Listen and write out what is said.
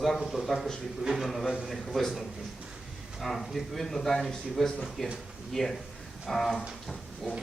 Запиту, а також відповідно наведених висновків. Відповідно, дані всі висновки є у